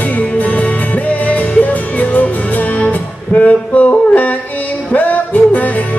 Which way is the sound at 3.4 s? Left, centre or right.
Left.